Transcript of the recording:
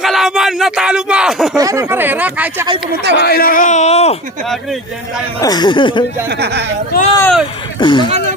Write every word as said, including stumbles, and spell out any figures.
Kalaban, natalo pa! Yan ang karera, kahit siya kayo pumunta. Ay, nako! Hoy! Baka.